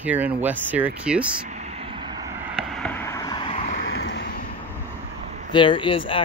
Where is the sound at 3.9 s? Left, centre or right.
Left.